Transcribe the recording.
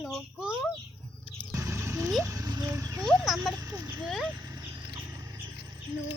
നോക്കൂ, ഇനി നോക്കൂ നമ്മുടെ പൂവ്.